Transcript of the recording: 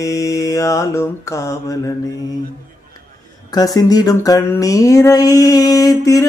ஆளும் காவலனே, கசிந்திடும் கண்ணீரை திரு.